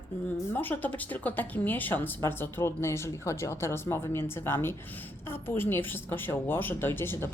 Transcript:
Może to być tylko taki miesiąc bardzo trudny, jeżeli chodzi o te rozmowy między Wami, a później wszystko się ułoży, dojdziecie do